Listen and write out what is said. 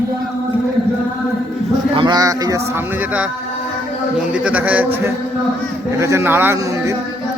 আমরা এই যে সামনে যেটা মন্দিরটা দেখা যাচ্ছে, এটা হচ্ছে নারায়ণ মন্দির।